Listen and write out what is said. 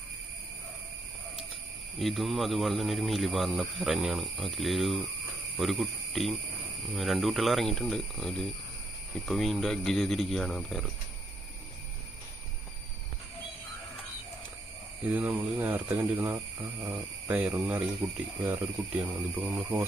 ഇതും അതുപോലെ തന്നെ ഒരു മീലിബാറിന്റെ പെയർ തന്നെയാണ്. അതിലൊരു കുട്ടിയും രണ്ട് കുട്ടികൾ ഇറങ്ങിയിട്ടുണ്ട്. അതിൽ ഇപ്പോൾ വീണ്ടും എഗ്ഗ് ചെയ്തിരിക്കുകയാണ് ആ പെയർ. ഇത് നമ്മൾ നേരത്തെ കണ്ടിരുന്ന പെയറിൽ നിന്ന് ഇറങ്ങിയ കുട്ടി വേറൊരു കുട്ടിയാണ്. അതിപ്പോൾ നമ്മൾ